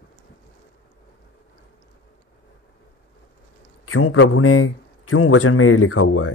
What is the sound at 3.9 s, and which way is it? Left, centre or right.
A man's voice, left.